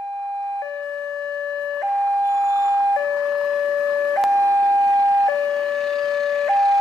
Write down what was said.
(no speech)